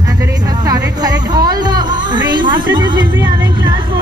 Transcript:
And the race has started. Collect all the rings. After this, we'll be having class.